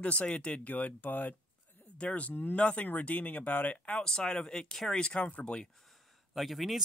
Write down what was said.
To say it did good, but there's nothing redeeming about it outside of it carries comfortably. Like, if you need